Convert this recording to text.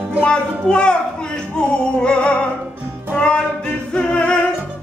Mais o quadro de Lisboa vai dizer.